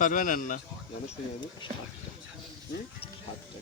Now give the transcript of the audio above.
পারবেন না? জানো শুনে 7টা। 7টা।